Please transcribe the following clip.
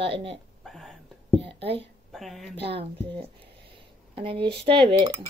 That in it. Pound. Yeah, eh? Pound. Pound, is it? And then you stir it.